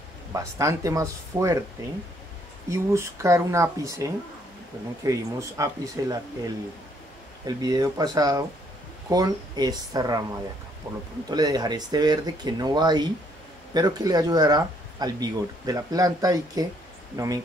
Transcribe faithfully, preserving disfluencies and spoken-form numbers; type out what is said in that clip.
bastante más fuerte y buscar un ápice. Recuerden que vimos ápice la, el, el video pasado con esta rama de acá. Por lo pronto le dejaré este verde que no va ahí, pero que le ayudará al vigor de la planta y que no me